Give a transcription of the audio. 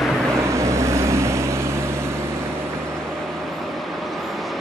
(no speech)